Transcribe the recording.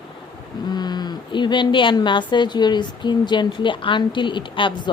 Evenly and massage your skin gently until it absorbs.